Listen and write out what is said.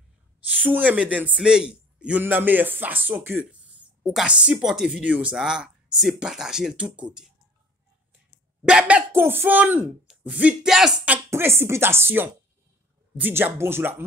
Si w renmen Densley, youn nan meyè fason ke ou ka sipòte videyo sa a, se pataje l tout kote. Bèbèt konfonn vitès ak presipitasyon. Di dyab bonjou l ap.